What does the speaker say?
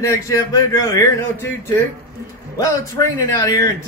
Next Chef Boudreaux here in 022. Well, it's raining out here in